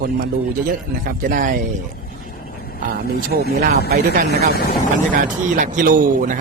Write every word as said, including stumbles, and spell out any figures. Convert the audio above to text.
คนมาดูเยอะๆนะครับ จะได้ อ่ามีโชคมีลาภไปด้วยกันนะครับบรรยากาศที่หลักกิโลนะครับ